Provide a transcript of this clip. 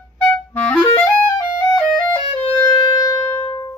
(no speech)